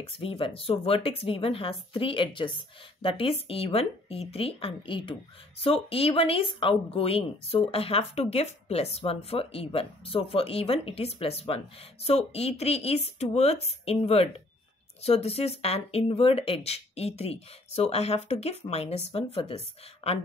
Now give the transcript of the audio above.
V1. So vertex V1 has three edges, that is E1, E3 and E2. So E1 is outgoing, so I have to give +1 for E1. So for E1 it is +1. So E3 is towards inward. So this is an inward edge E3. So I have to give -1 for this. And